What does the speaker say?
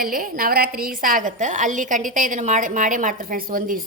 ಅಲ್ಲಿ ನವರಾತ್ರಿ ಈಗ ಸಹ ಆಗುತ್ತೆ. ಅಲ್ಲಿ ಖಂಡಿತ ಇದನ್ನು ಮಾಡೇ ಮಾಡ್ತಾರೆ ಫ್ರೆಂಡ್ಸ್ ಒಂದು ದಿವಸ.